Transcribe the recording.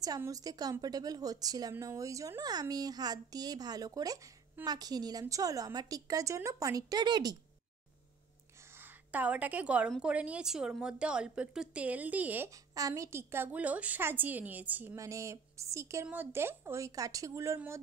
চামচ দিয়ে কমফোর্টেবল হচ্ছিলাম না, ওই জন্য আমি হাত দিয়েই ভালো করে মাখিয়ে নিলাম। চলো, আমার টিক্কার জন্য পনিরটা রেডি। তাওয়াটাকে গরম করে নিয়েছি, ওর মধ্যে অল্প একটু তেল দিয়ে আমি টিক্কাগুলো সাজিয়ে নিয়েছি, মানে শিকের মধ্যে ওই কাঠিগুলোর মধ্যে।